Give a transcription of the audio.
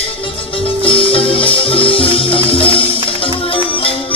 (no speech)